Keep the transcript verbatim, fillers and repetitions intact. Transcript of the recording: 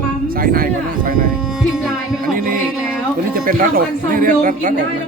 สายในก่อนนะสายใน พิมพ์ลายเป็นของตัวเองแล้ว ตัวนี้จะเป็นรัดอกนี่เรียกรัดรัดอกนะ